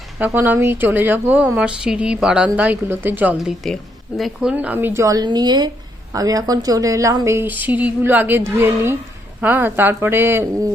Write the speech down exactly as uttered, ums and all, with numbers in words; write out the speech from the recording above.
এখন আমি চলে যাব আমার সিঁড়ি, বারান্দা এগুলোতে জল দিতে। দেখুন, আমি জল নিয়ে আমি এখন চলে এলাম। এই সিঁড়িগুলো আগে ধুয়ে নিই, হ্যাঁ, তারপরে।